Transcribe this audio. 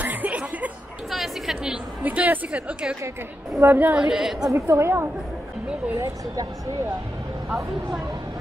Victoria's Secret, maybe. Victoria's Secret, ok. On va bien à Victoria. Le Rolex, le quartier. Ah oui.